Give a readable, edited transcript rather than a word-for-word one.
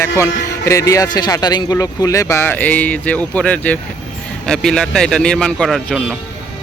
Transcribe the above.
এখন রেডি আছে শাটারিংগুলো খুলে বা এই যে উপরের যে পিলারটা এটা নির্মাণ করার জন্য।